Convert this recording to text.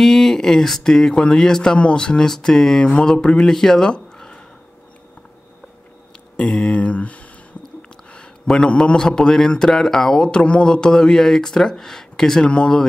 Y cuando ya estamos en este modo privilegiado, bueno, vamos a poder entrar a otro modo todavía extra, que es el modo de